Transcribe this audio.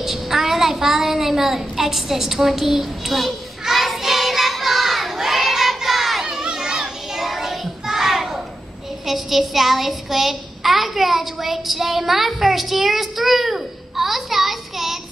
Honor thy father and thy mother. Exodus 20:12. I stand up on the word of God, B-I-B-L-E, Bible. Fishy Sally Squid. I graduate today. My first year is through. Oh, Sally Squid.